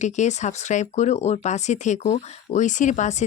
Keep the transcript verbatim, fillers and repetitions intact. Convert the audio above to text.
Subscribe করে ওর পাশে থেকো, ঐশীর পাশে।